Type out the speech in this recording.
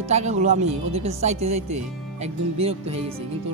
টাকাগুলো আমি ওদের কাছে চাইতে চাইতে একদম বিরক্ত হয়ে গেছি, কিন্তু।